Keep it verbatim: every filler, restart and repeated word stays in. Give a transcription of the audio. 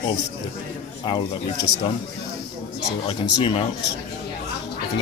Of the owl that we've just done. So I can zoom out. I can